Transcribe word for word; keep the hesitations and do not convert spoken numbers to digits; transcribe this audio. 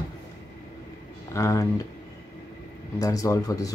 And that is all for this.